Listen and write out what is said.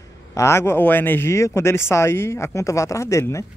A água ou a energia, quando ele sair, a conta vai atrás dele, né?